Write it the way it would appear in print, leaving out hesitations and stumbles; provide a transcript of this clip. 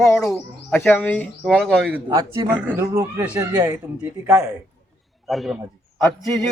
वाढवू अशी आम्ही तुम्हाला ग्वाही देतो. आजची मग रूपरेषा जी आहे तुमची ती काय आहे कार्यक्रमाची? आजची जी